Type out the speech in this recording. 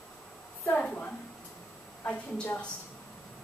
Third one, I can just